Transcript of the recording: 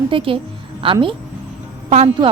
থেকে আমি পান্তুয়া।